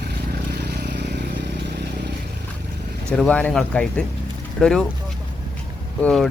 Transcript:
ചെറുവാഹനങ്ങൾക്കായിട്ട് ഇവിടെ ഒരു.